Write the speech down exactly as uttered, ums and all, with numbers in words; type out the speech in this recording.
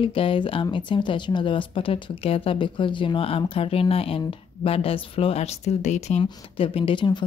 Guys, um it seems that you know they were spotted together because you know um Karina and Badass Flo are still dating. They've been dating for